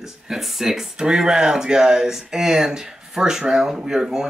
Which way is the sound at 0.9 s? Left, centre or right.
Centre.